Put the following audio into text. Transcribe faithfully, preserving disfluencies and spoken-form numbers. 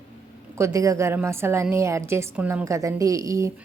కొద్దిగా గరం మసాలా అన్నీ యాడ్ చేసుకున్నాం కదండి. ఈ.